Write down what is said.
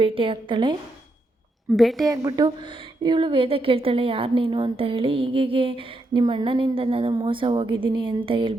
ಭೇಟಿ ಆಗ್ತಾಳೆ. ಭೇಟಿಯಾಗ್ಬಿಟ್ಟು ಇವಳು ವೇದ ಕೇಳ್ತಾಳೆ, ಯಾರು ನೀನು ಅಂತ ಹೇಳಿ. ಹೀಗೀಗೆ ನಿಮ್ಮ ಅಣ್ಣನಿಂದ ನಾನು ಮೋಸ ಹೋಗಿದ್ದೀನಿ ಅಂತ ಹೇಳಿ.